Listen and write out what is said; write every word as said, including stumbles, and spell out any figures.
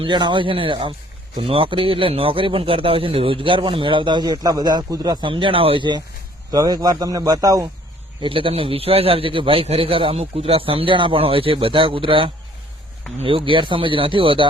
સમજણા હોય છે ને, આમ તો નોકરી એટલે નોકરી પણ કરતા હોય છે ને રોજગાર પણ મેળવતા હોય છે. એટલા બધા કૂતરા સમજણા હોય છે. તો હવે એકવાર તમને બતાવું એટલે તમને વિશ્વાસ આવશે કે ભાઈ, ખરેખર અમુક કૂતરા સમજણા પણ હોય છે. બધા કૂતરા એવું ગેરસમજ નથી હોતા.